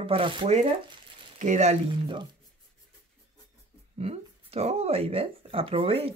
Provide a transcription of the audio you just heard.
Para afuera queda lindo. Todo ahí, ¿ves? Aprovecha.